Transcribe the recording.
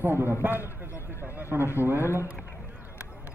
De la balle présentée par Benjamin Chauvel.